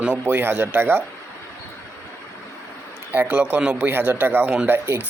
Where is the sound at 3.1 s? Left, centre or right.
Right.